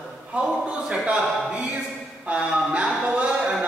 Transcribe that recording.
How to set up these manpower and